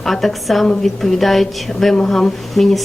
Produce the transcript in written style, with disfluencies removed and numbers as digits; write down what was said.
А так само відповідають вимогам Міністерства.